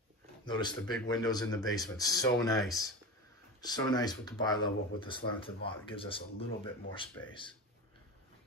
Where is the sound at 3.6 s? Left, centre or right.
Centre.